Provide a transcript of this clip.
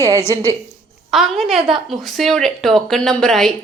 Agent. അങ്ങനെ അതാ മുഹ്സിനയുടെ token നമ്പറായി.